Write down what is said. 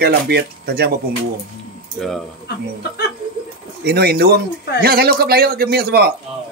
Lampit tajam ba punggung. Ya. Inu indung. Nya selalu ke belayuk ke mit sebab.